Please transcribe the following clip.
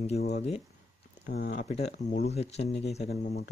කිව්වා වගේ අපිට මුළු සෙක්ෂන් එකේ සෙකන්ඩ් මොමන්ට්.